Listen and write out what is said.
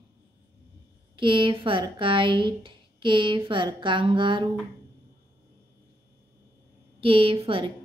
K for kite, K for kangaroo, K for.